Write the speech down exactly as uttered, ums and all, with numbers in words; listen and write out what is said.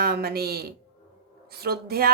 মানে শ্রদ্ধেয়া।